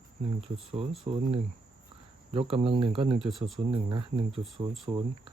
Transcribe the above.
1.001 ยกกำลัง 1 ก็ 1.001 นะ 1.00